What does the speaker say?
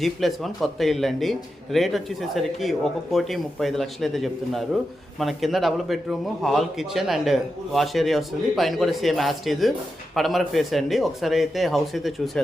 G+1 కొత్త ఇల్లు అండి. రేట్ వచ్చేసేసరికి 1,35,00,000 అయితే చెప్తున్నారు. మన కింద double bedroom, hall, kitchen and wash area వస్తుంది. పైన కూడా same as it is పడమర ఫేస్ అండి. ఒకసారి అయితే హౌస్ అయితే చూసేద్దాం.